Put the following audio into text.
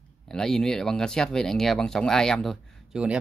Line in với băng cassette với lại nghe băng sóng AM thôi, chứ còn.